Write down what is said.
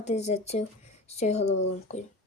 За цією головоломкою.